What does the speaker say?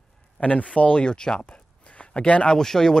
and then follow your chop. Again, I will show you what